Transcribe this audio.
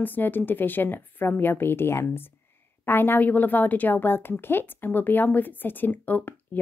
Snowdon division from your BDMs. By now you will have ordered your welcome kit and will be on with setting up